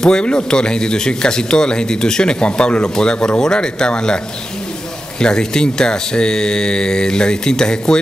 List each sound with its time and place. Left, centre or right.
0.0 s speech: centre
5.2 s speech: centre